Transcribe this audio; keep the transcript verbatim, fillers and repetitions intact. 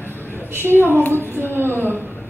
Și am avut uh,